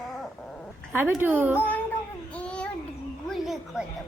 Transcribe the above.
হ্যাঁ বেটু। বন্দুক দিয়ে গুলি করে।